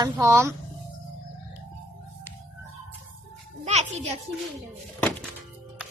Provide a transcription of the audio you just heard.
พร้อม ได้ทีเดียวที่นี่เลย